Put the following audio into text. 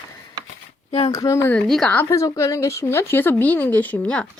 야, 그러면은 네가 앞에서 끄는 게 쉽냐? 뒤에서 미는 게 쉽냐?